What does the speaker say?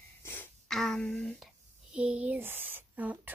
And he's not.